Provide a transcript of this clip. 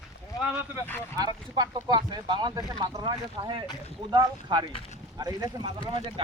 আর কিছু পার্থক্য আছে। বাংলাদেশে মাজারের মধ্যে থাকে কোদাল খাড়ি, আর এই দেশে মাজারের মধ্যে।